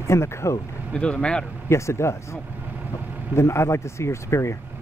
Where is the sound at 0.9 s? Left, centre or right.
Centre.